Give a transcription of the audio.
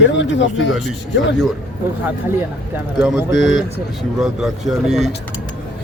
जी कुस्ती झाली जागेवर, त्यामध्ये शिवराज द्राक्षे आणि